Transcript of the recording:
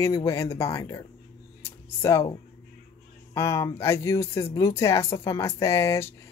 Anywhere in the binder. So I used this blue tassel from my stash.